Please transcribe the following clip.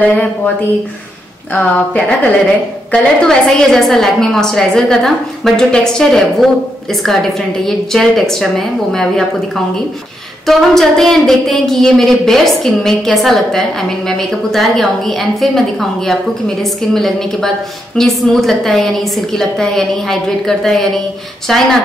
है, बहुत ही प्यारा कलर है। कलर तो वैसा ही है जैसा लैक्मे मॉइस्चराइजर का था, बट जो टेक्सचर है वो इसका डिफरेंट है। ये जेल टेक्सचर में है, वो मैं अभी आपको दिखाऊंगी। तो अब हम चलते हैं, देखते हैं कि ये मेरे बेयर स्किन में कैसा लगता है। I mean, मैं मेकअप उतार के आऊंगी एंड फिर मैं दिखाऊंगी आपको कि मेरे स्किन में लगने के बाद ये स्मूथ लगता है या नहीं, सिल्की लगता है या नहीं, हाइड्रेट करता है या नहीं, शाइन।